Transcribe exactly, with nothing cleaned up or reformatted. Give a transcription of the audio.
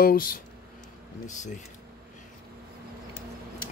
Let me see.